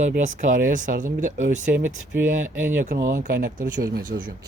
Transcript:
Biraz KR'ye sardım. Bir de ÖSYM tipine en yakın olan kaynakları çözmeye çalışıyorum.